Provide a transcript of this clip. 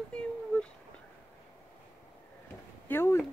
Ia uzi.